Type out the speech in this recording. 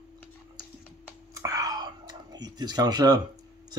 Hittills kanske.